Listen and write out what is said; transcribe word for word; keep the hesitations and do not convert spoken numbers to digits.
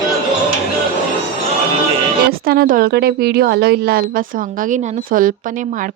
ದೇವಸ್ಥಾನದ ಒಳಗಡೆ video hello ಇಲ್ಲ ಅಲ್ವಾ, ಸೊ ಹಂಗಾಗಿ ನಾನು ಸ್ವಲ್ಪನೇ.